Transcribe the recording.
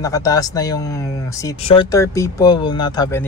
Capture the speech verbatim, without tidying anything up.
Nakataas na yung seat. Shorter people will not have any.